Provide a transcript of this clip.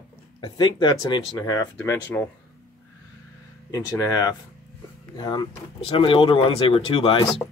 I think that's an inch and a half, dimensional inch and a half. Some of the older ones, they were 2 bys.